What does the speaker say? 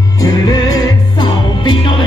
Cerveza o vino.